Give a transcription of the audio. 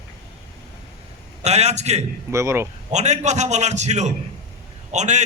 তাই আজকে বই বড়। অনেক কথা বলার ছিল, অনেক।